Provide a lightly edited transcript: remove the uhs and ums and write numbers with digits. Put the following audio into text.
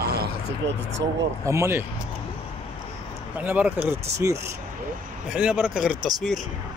هتقعد تصور؟ امال إيه؟ إحنا بركة غير التصوير، إحنا لنا بركة غير التصوير.